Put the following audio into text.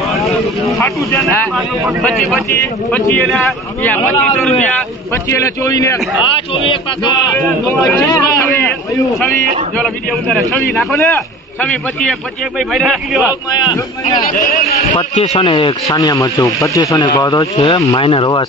25 25 25 એટલે 2500 રૂપિયા, 25 એટલે 24 ને. હા, 24 એક પાકા. 26 26, જો વિડીયો ઉતારે, 26 નાખો ને, 26 25 1 25 1 ભાઈ ભાઈ રાખી લ્યો. 2501 સાનિયા મરચું 2501 ભાવ છે. માઇનર હોવા.